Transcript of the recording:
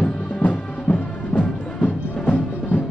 (no speech)